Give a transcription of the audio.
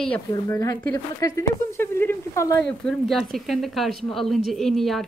Yapıyorum böyle, hani telefonu karşısında ne konuşabilirim ki falan yapıyorum. Gerçekten de karşıma alınca en iyi.